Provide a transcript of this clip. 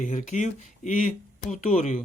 Огірків і повторюю.